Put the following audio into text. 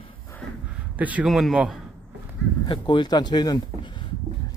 근데 지금은 뭐 했고, 일단 저희는.